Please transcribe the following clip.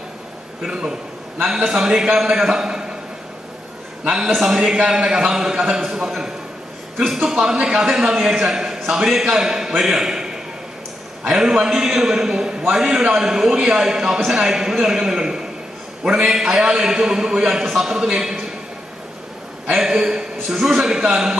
കേട്ടിട്ടുണ്ടോ? നല്ല സമരിയക്കാരന്റെ കഥ. നല്ല സമരിയക്കാരന്റെ കഥ എന്നൊരു കഥ ക്രിസ്തു പറഞ്ഞത്. ക്രിസ്തു പറഞ്ഞ കഥ എന്താണെന്ന് വിചാരിച്ചാൽ, സമരിയക്കാരൻ വരികയാണ്. അയാളൊരു വണ്ടിയിൽ ഇങ്ങനെ വരുമ്പോൾ വഴിയിലൊരാൾ രോഗിയായിട്ട് അവശനായിട്ട് വീണ് കിടക്കുന്നത് കണ്ടു. ഉടനെ അയാളെ എടുത്തു കൊണ്ടുപോയി അടുത്ത സത്രത്തിൽ ഏൽപ്പിച്ചു. അയാൾക്ക് ശുശ്രൂഷ കിട്ടാനും.